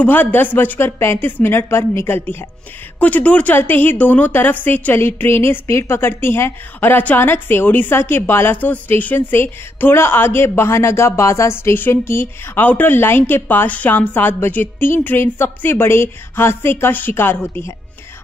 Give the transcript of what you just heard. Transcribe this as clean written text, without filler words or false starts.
सुबह 10:35 पर निकलती है। कुछ दूर चलते ही दोनों तरफ से चली ट्रेनें स्पीड पकड़ती हैं और अचानक से ओडिशा के बालासोर स्टेशन से थोड़ा आगे बहानगा बाजार स्टेशन की आउटर लाइन के पास शाम 7 बजे 3 ट्रेन सबसे बड़े हादसे का शिकार होती है।